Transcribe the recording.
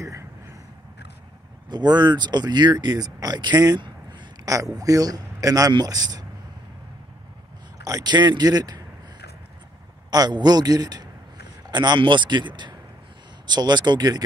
The words of the year is I can, I will, and I must. I can get it, I will get it, and I must get it. So let's go get it,